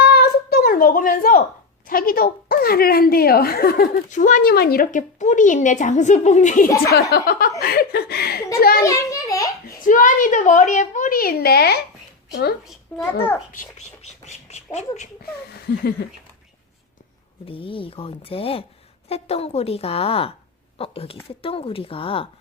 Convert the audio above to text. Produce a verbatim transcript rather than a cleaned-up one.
소똥을 먹으면서 자기도 응아를 한대요. 주한이만 이렇게 뿔이 있네, 장수풍뎅이처럼. 근데 주한이, 뿔이 한 개네. 주한이도 머리에 뿔이 있네. 응? 나도. 나도. 우리 이거 이제 새똥구리가 어 여기 새똥구리가.